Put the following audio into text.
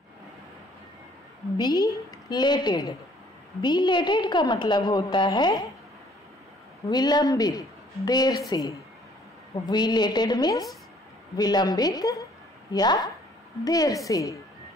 बीलेटेड। बीलेटेड का मतलब होता है विलंबित, देर से। बीलेटेड मीन्स विलंबित या देर से।